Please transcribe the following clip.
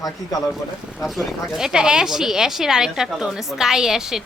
খাকি colour বলে, না sorry, এটা অ্যাশি, অ্যাশের আরেকটা টোন, স্কাই অ্যাশের।